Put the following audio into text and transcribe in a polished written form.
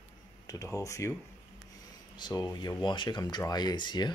to the whole field. So your washer cum dryer is here.